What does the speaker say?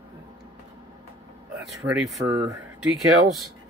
That's ready for decals.